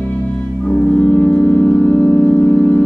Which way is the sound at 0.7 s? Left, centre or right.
Centre.